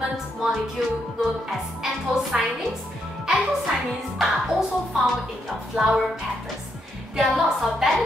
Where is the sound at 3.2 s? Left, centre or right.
Centre.